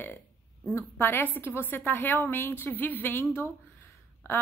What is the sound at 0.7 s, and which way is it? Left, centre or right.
A woman's voice, left.